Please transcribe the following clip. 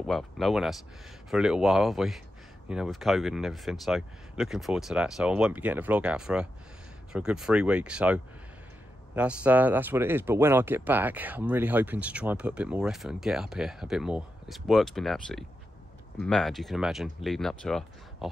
Well, no one has for a little while, have we? You know, with COVID and everything. So looking forward to that. So I won't be getting a vlog out for a good 3 weeks. So that's what it is. But when I get back, I'm really hoping to try and put a bit more effort and get up here a bit more. This work's been absolutely mad, you can imagine, leading up to our